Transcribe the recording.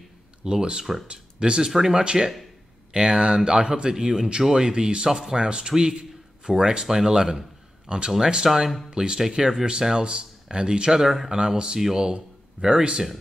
Lua script. This is pretty much it, and I hope that you enjoy the SoftClouds tweak for X-Plane 11. Until next time, please take care of yourselves and each other, and I will see you all very soon.